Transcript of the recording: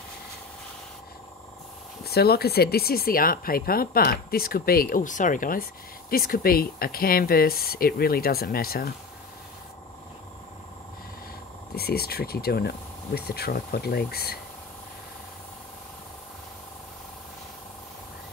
So like I said, this is the art paper, but this could be, oh, sorry guys, this could be a canvas. It really doesn't matter. This is tricky doing it with the tripod legs.